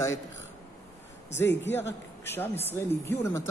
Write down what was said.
ההפך. זה הגיע רק כשעם ישראל הגיעו למתן.